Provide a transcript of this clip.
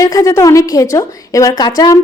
খাজা তো অনেক খেয়েছো, এবার কাঁচা আম।